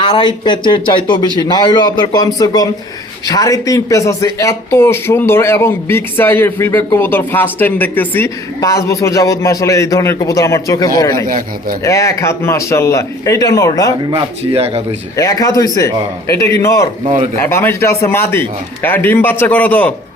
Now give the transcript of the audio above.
2.5 প্যাচের চাইতেও বেশি, না হলেও আপনার কমসে কম 3.5 প্যাচ আছে। এত সুন্দর এবং বিগ সাইজের ফিলব্যাক কবুতর ফার্স্ট টাইম দেখতেছি। 5 বছর যাবত মাশাআল্লাহ এই ধরনের কবুতর আমার চোখে পড়ে নাই। এক হাত, এক হাত। এক হাত মাশাআল্লাহ। এইটা নর না? আমি মাপছি, এক হাত হয়েছে। এক হাত হইছে। হ্যাঁ। এটা কি নর? নর এটা। আর বামে যেটা আছে মাদি। হ্যাঁ। হ্যাঁ, ডিম বাচ্চা করো তো?